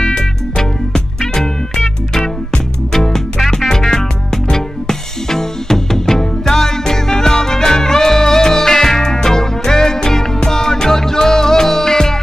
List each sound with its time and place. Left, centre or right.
0.1 s music: left